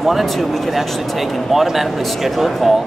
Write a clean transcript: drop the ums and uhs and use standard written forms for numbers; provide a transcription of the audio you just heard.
Wanted to, we could actually take and automatically schedule a call.